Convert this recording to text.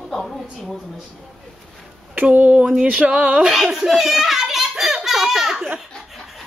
不懂路径，我怎么写？祝你生日。啊，你还自拍啊！